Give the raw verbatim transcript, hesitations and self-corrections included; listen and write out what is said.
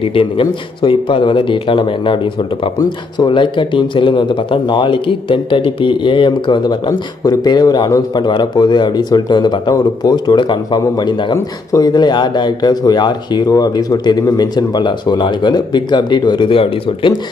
கேட்டுகிட்டே இருந்தீங்க. ஸோ இப்போ அதை வந்து டீட்டெயிலாக நம்ம என்ன அப்படின்னு சொல்லிட்டு பார்ப்போம். So Lyca team சைட்லேருந்து வந்து பார்த்தா நாளைக்கு ten thirty B ஏஎம்க்கு வந்து பார்த்தா ஒரு பெரிய ஒரு அனௌன்ஸ்மெண்ட் வரப்போகுது அப்படின்னு சொல்லிட்டு வந்து பார்த்தா ஒரு போஸ்ட்டோட கன்ஃபார்மும் பண்ணியிருந்தாங்க. ஸோ இதில் யார் டேரக்டர், ஸோ யார் ஹீரோ அப்படின்னு சொல்லிட்டு எதுவுமே மென்ஷன் பண்ணல. ஸோ நாளைக்கு வந்து பிக் அப்டேட் வருது அப்படின்னு சொல்லிட்டு.